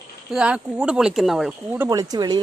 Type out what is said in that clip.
ഇതാണ് കൂട് പൊളിക്കുന്നവൾ. കൂട് പൊളിച്ച് വെളിയിൽ.